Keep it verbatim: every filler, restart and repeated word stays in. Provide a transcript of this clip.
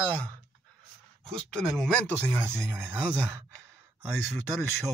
Justo en el momento, señoras y señores. Vamos a, a disfrutar el show.